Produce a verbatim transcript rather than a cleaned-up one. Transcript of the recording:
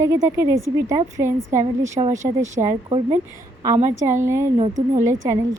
লেগে থাকে রেসিপিটা ফ্রেন্ডস ফ্যামিলির সবার সাথে শেয়ার করবেন। আমার চ্যানেলে নতুন হলে চ্যানেল।